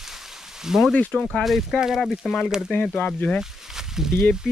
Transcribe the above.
बहुत ही स्ट्रॉन्ग खाद है। इसका अगर आप इस्तेमाल करते हैं तो आप जो है DAP।